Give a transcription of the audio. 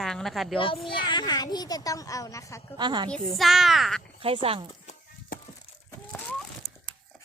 างนะคะ เดี๋ยว เรามีอาหารที่จะต้องเอานะคะก็ อาหารคือ พิซซ่า ใครสั่ง